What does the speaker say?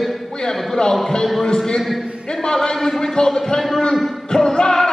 We have a good old kangaroo skin. In my language, we call the kangaroo Karada.